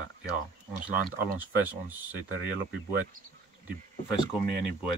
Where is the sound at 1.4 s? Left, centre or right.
Centre.